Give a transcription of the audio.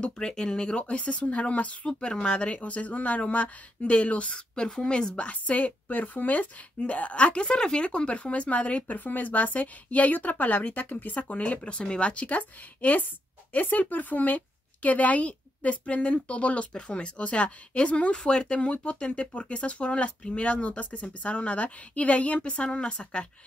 Dupré el negro, ese es un aroma súper madre, o sea, es un aroma de los perfumes base, perfumes, ¿a qué se refiere con perfumes madre y perfumes base? Y hay otra palabrita que empieza con L, pero se me va, chicas, es el perfume que de ahí desprenden todos los perfumes, o sea, es muy fuerte, muy potente, porque esas fueron las primeras notas que se empezaron a dar y de ahí empezaron a sacar.